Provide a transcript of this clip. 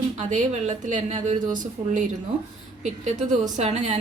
അതേ വെള്ളത്തിൽ തന്നെ അതൊരു ദിവസം ഫുള്ളിരുന്നു. പിറ്റത്തെ ദിവസമാണ് ഞാൻ.